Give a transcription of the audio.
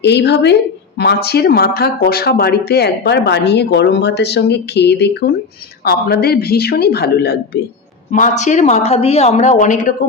এইভাবে মাছের মাথা কষা বাড়িতে একবার বানিয়ে গরম ভাতের সঙ্গে খেয়ে দেখুন, আপনাদের ভীষণই ভালো লাগবে। মাছের মাথা দিয়ে আমরা অনেক রকম।